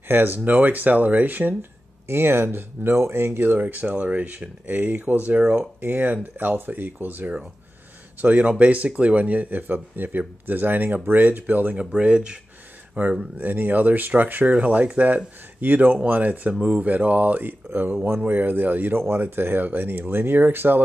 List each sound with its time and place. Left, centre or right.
0.1 s speech: right
1.6 s speech: right
3.6 s speech: right
5.8 s speech: right
11.7 s speech: right
13.0 s speech: right